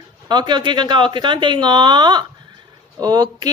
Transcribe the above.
Okey, kawan-kawan. Okey, kawan tengok. Okey.